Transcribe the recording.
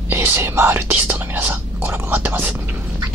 ASMR アーティストの皆さん、コラボ待ってます。